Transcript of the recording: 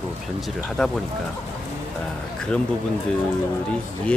변질을 하다 보니까 그런 부분들이 이해.